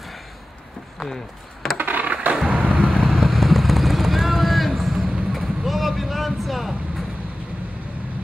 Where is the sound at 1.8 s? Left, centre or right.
Right.